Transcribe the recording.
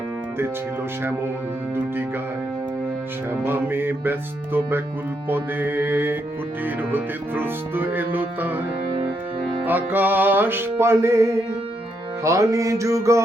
ছিল শ্যামল দুটি গায়। শ্যামা মেয়ে ব্যস্ত ব্যাকুল পদে কুটির হতে ত্রস্ত এলো তাই। আকাশ পানে হানি যুগ।